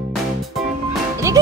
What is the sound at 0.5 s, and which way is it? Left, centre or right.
Music, centre.